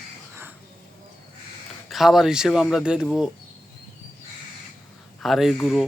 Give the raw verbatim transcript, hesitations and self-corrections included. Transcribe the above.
খাবার হিসেবে আমরা দিয়ে দিব হাড়ি গুঁড়ো।